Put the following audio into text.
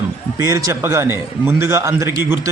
పేరు చెప్పగానే ముందుగా అందరికీ గుర్తు.